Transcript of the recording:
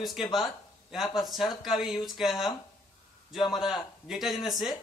उसके बाद यहाँ पर सर्फ का भी यूज किया हम, जो हमारा डिटर्जेंट से।